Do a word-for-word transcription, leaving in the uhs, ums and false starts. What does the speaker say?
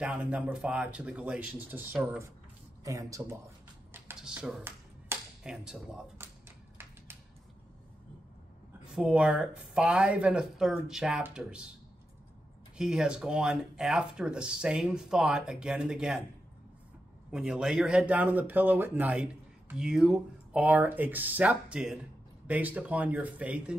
Down in number five to the Galatians, to serve and to love. To serve and to love. For five and a third chapters, he has gone after the same thought again and again. When you lay your head down on the pillow at night, you are accepted based upon your faith in